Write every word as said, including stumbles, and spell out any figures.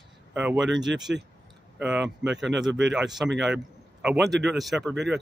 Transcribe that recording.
Uh, Wandering Gypsy. Uh, make another video. I, something I, I wanted to do it in a separate video.